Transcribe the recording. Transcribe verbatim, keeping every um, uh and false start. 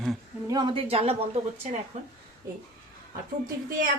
এমনিও আমাদের জানলা বন্ধ হচ্ছে না এখন। এই আর পূব দিক দিয়ে।